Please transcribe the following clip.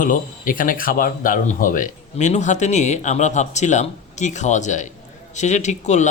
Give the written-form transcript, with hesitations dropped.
হলো এখানে খাবার দারুণ হবে। মেনু হাতে নিয়ে আমরা ভাবছিলাম কি খাওয়া যায়। শেষে ঠিক করলাম।